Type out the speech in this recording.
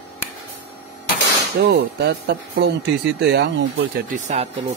Tuh, tetap plung di situ ya, ngumpul jadi satu.